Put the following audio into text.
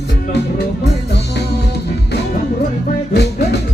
น้องรู้ไหมน้อง น้องรวยไม่ถูกเฮ้ย